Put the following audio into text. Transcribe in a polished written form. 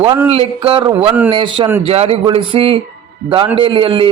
One liquor one nation ಜಾರಿಗೊಳಿಸಿ ದಾಂಡೇಲಿಯಲ್ಲಿ.